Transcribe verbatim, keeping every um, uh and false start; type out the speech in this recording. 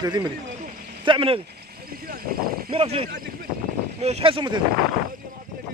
ثلاثين مليون. تاع من هذه؟ مين راك جاي؟ شحال سمت هذه؟